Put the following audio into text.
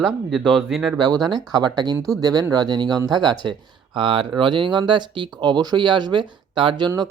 যে 10 দিনের ব্যবধানে খাবারটা কিন্তু দেবেন রজনীগন্ধা গাছে। আর রজনীগন্ধা স্টিক অবশ্যই আসবে, তার জন্য।